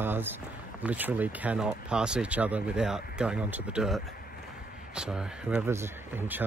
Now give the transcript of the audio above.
Cars literally cannot pass each other without going onto the dirt. So whoever's in charge.